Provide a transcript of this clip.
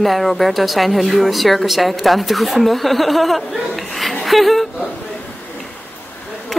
En Roberto zijn hun nieuwe circus act aan het oefenen.